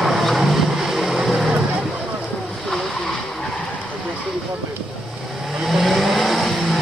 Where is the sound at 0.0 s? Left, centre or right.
Centre.